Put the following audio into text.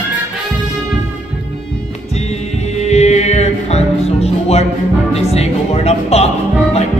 Dear kindly social worker, they say go earn a buck like.